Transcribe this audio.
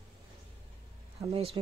हमें इसमें।